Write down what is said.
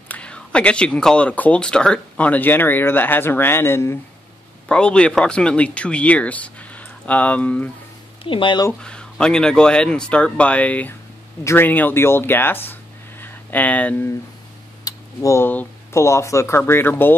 I guess you can call it a cold start on a generator that hasn't ran in probably approximately 2 years. Hey Milo, I'm gonna go ahead and start by draining out the old gas, and we'll pull off the carburetor bowl.